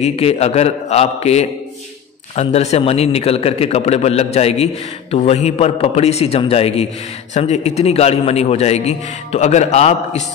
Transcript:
कि अगर आपके अंदर से मनी निकल कर के कपड़े पर लग जाएगी तो वहीं पर पपड़ी सी जम जाएगी, समझे, इतनी गाढ़ी मनी हो जाएगी। तो अगर आप इस